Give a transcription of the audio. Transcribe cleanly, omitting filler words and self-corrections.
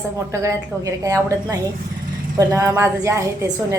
असं मोठं गळ्यातलं वगैरे काही आवडत नाही, पण माझं जे आहे ते सोन्या.